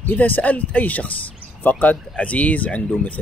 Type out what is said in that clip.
إذا سألت أي شخص فقد عزيز عنده مثل.